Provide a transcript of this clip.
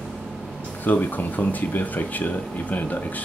So we confirm tibia fracture even without X.